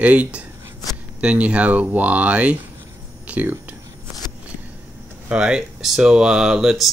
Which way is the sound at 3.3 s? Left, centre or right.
Centre.